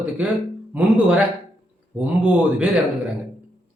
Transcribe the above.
முன்பு வர 9 பேர் இறந்துருக்கிறாங்க.